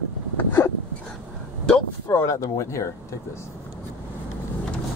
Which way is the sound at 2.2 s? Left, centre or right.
Left.